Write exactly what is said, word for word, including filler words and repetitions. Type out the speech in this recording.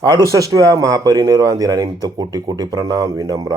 अडुसष्टव्या महापरिनिर्वाण दिनानिमित्त कोटी कोटी प्रणाम, विनम्र.